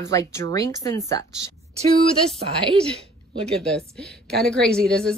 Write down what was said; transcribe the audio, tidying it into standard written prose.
Like drinks and such. To the side, look at this, kind of crazy. This is